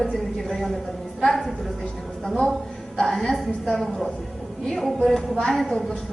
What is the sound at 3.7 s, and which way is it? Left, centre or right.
A woman's voice, centre.